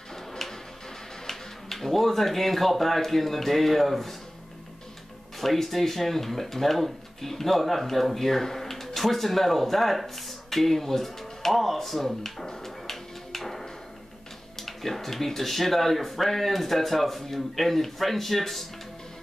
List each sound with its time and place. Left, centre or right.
1.2 s speech: centre
5.4 s speech: centre
12.6 s music: centre
14.6 s speech: centre